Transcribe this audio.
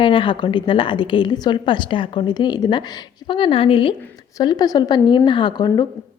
ಹಾಕ್ಕೊಂಡಿದ್ನಲ್ಲ, ಅದಕ್ಕೆ ಇಲ್ಲಿ ಸ್ವಲ್ಪ ಅಷ್ಟೇ ಹಾಕ್ಕೊಂಡಿದ್ದೀನಿ. ಇದನ್ನು ಇವಾಗ ನಾನಿಲ್ಲಿ ಸ್ವಲ್ಪ ಸ್ವಲ್ಪ ನೀರನ್ನ ಹಾಕ್ಕೊಂಡು.